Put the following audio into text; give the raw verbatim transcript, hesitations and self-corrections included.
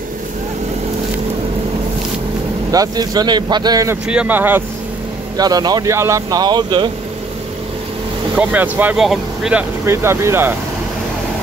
Das ist, wenn du in Pattaya eine Firma hast, ja, dann hauen die alle ab nach Hause und kommen ja zwei Wochen wieder, später wieder.